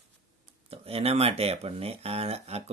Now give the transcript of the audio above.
તો એના માટે આપણને આ.